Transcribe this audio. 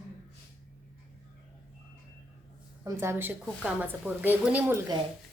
आमचा अभिषेक खूप कामाचा पोरगा आहे, गुणी मुलगा आहे.